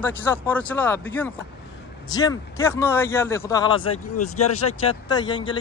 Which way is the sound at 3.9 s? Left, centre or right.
Left.